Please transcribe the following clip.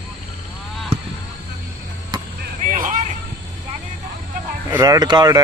Red card है।